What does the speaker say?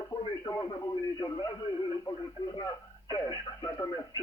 Odpowiedź to można powiedzieć od razu, jeżeli pozytywna też. Natomiast